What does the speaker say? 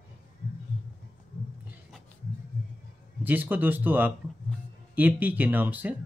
जिसको दोस्तों आप एपी के नाम से